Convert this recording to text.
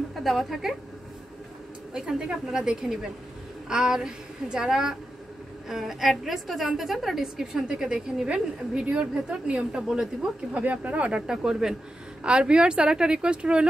দেওয়া থাকে, ওইখান থেকে আপনারা দেখে নেবেন। আর যারা অ্যাড্রেসটা জানতে চান তারা ডিসক্রিপশন থেকে দেখে নেবেন। ভিডিওর ভেতর নিয়মটা বলে দিব কিভাবে আপনারা অর্ডারটা করবেন। আর ভিউয়ার্স, আর একটা রিকোয়েস্ট রইল।